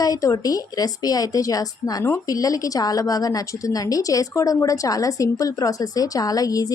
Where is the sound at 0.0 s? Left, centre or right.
Left.